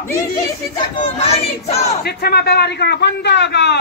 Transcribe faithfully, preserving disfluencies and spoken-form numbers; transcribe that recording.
निजी शिक्षाको मालिक छ। शिक्षामा व्यापारीकरण बन्द गर।